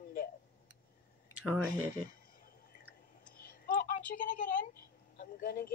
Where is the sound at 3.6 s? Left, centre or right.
Left.